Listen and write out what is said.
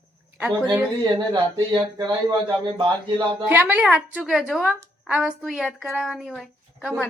આખો દિવસ. ફેમિલી, એને રાતે યાદ કરાવી વાત, અમે બહાર ગયેલા હતા. ફેમિલી, સાચું કહેજો હો, આ વસ્તુ યાદ કરાવવાની હોય કે.